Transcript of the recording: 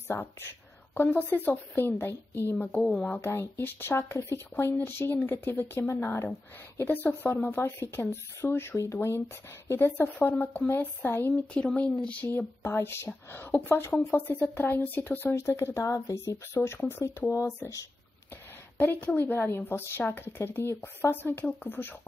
Atos. Quando vocês ofendem e magoam alguém, este chakra fica com a energia negativa que emanaram e dessa forma vai ficando sujo e doente e dessa forma começa a emitir uma energia baixa, o que faz com que vocês atraiam situações desagradáveis e pessoas conflituosas. Para equilibrarem o vosso chakra cardíaco, façam aquilo que vos